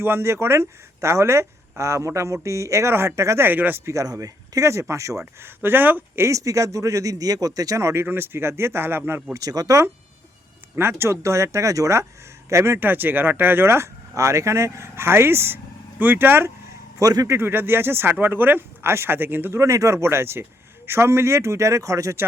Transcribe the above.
1 দিয়ে করেন তাহলে মোটামুটি 11,000 টাকাতে এক জোড়া স্পিকার হবে, ঠিক আছে, 500 ওয়াট। তো যাই হোক, এই স্পিকার দুটো যদি দিয়ে করতে চান অডিওটোনের স্পিকার দিয়ে, তাহলে আপনার পড়ছে কত না 14,000 টাকা জোড়া। ক্যাবিনেটটা হচ্ছে 11,000 টাকা জোড়া। আর এখানে হাইস টুইটার 450 টুইটার দিয়ে আছে 60 ওয়াট করে, আর সাথে কিন্তু দুটো নেটওয়ার্ক বোর্ড আছে। সব মিলিয়ে টুইটারের খরচ হচ্ছে।